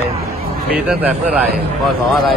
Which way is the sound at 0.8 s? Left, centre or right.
Centre.